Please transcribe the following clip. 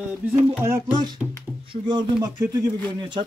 Bizim bu ayaklar şu gördüğüm bak kötü gibi görünüyor.